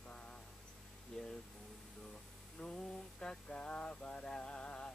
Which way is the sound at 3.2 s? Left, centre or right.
Left.